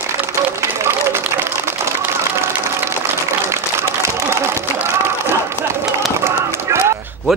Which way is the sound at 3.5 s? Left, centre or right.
Right.